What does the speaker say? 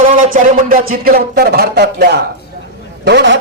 चारी मुंड्या चित केला उत्तर भारतातल्या. 2.